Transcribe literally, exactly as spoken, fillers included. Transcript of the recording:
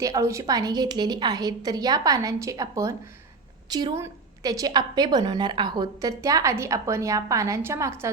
ते अळूची पाने घेतलेली आहेत. तर या पानांचे आपण चिरून त्याचे आप्पे बनवणार आहोत. तर त्याआधी आपण या पानांच्या मागचा.